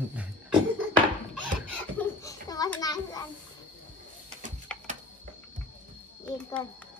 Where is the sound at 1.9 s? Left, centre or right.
Centre.